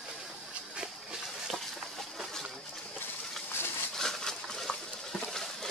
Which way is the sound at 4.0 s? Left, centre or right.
Centre.